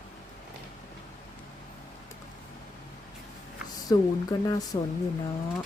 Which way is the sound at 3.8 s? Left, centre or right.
Centre.